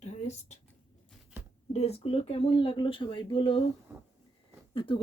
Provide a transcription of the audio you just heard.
ড্রেসগুলো কেমন লাগলো সবাই বলো। এত।